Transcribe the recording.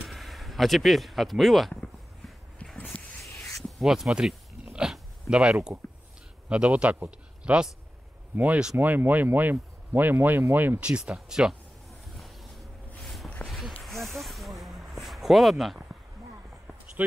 А теперь отмыла. Вот, смотри. Давай руку. Надо вот так вот. Раз. Моешь, моем, моем, моем, моем, моем, моем. Чисто. Все. Зато холодно. Холодно? Да. Что?